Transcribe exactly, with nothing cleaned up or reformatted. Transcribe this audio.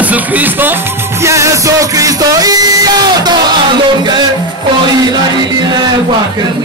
Yesu Kristo. Yesu Kristo iyo to alonge oila ile kwake.